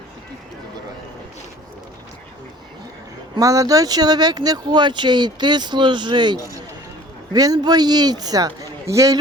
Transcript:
Молодой чоловік не хоче йти служити. Він боїться. Є.